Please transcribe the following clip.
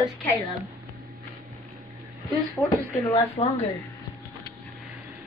Caleb. Whose fortress gonna last longer?